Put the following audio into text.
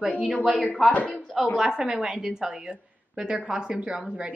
But you know what? Your costumes? Oh, last time I went and didn't tell you, but their costumes are almost ready.